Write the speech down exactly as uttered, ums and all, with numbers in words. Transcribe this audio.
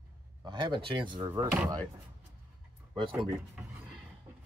I haven't changed the reverse light, but it's gonna be.